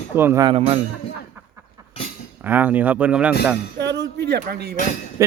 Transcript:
ทวงค่าน้ำมัน อ้าว นี่ครับ เพิ่นกำลังตั้ง แต่ดูพี่เดียบดังดีไหม เป็